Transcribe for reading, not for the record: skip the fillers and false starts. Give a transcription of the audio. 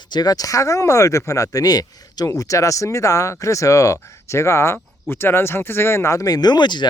제가 차광막을 덮어놨더니 좀 웃자랐습니다. 그래서 제가 웃자란 상태에서 그냥 놔두면 넘어지잖아요.